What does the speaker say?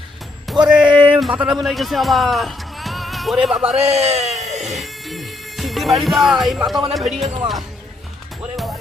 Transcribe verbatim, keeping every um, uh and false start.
ওরে মাথাটা মনে গেছে আমার। ওরে বাবা রে, শিগগির বাড়ি যাই, মাথা মানে ভেড়িয়ে গেছে আমার। ওরে বাবা।